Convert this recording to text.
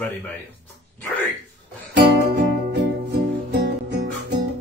Ready, mate. Ready!